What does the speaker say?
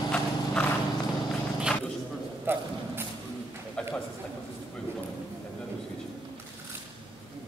Już? Tak. I pass it to you. And then we switch.